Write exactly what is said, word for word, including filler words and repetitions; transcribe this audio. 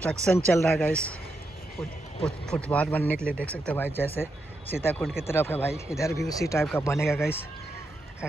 Construction चल रहा है गाइस, फुटपाथ बनने के लिए देख सकते हो भाई, जैसे सीताकुंड की तरफ है भाई, इधर भी उसी टाइप का बनेगा गाइस।